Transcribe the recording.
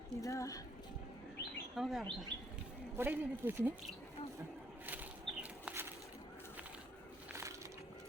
ഇതാ നമുക്ക് നടക്കാം. ഇവിടെ കൊച്ചിന്.